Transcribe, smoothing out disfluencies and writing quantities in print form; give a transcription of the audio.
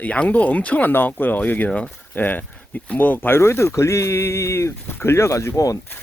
양도 엄청 안 나왔고요, 여기는. 예. 뭐 바이로이드 걸려 가지고.